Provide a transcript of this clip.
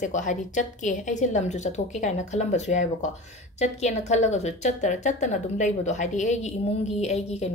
ꯀꯣ, ꯍꯥꯏꯗꯤ ꯆꯠꯀꯦ, ꯑꯩꯁꯦ ꯂꯝꯁꯨ ꯆꯠꯊꯣꯛꯀꯦ ꯀꯥꯏꯅ ꯈꯜꯂꯝꯕꯁꯨ ꯌꯥꯏꯕꯀꯣ꯫ ꯆꯠꯀꯦꯅ ꯈꯜꯂꯒꯁꯨ ꯆꯠꯇꯅ ꯑꯗꯨꯝ ꯂꯩꯕꯗꯣ, ꯍꯥꯏꯗꯤ ꯑꯩꯒꯤ ꯏꯃꯨꯡꯒꯤ, ꯑꯩꯒꯤ ꯀꯩꯅꯣ꯫